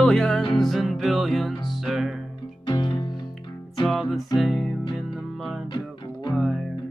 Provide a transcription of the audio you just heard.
Billions and billions surge. It's all the same in the mind of a wire.